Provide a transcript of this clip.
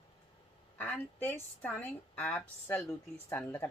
And they're stunning, absolutely stunning. Look at